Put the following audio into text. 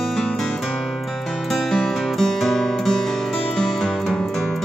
(no speech)